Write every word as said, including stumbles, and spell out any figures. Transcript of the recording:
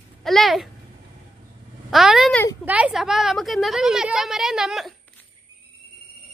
അല്ലേ? ആണെന്ന് ഗൈസ്. അപ്പൊ നമുക്ക് ഇന്നത്തെ വീഡിയോ നമ്മ.